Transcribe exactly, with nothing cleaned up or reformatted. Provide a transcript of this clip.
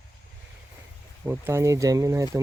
પોતાની જમીન હોય તો.